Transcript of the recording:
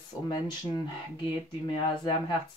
Um Menschen geht, die mir sehr am Herzen